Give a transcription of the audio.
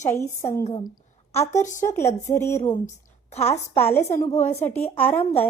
शाही संगम. आकर्षक luxury rooms, खास पॅलेस अनुभवासाठी आरामदायक.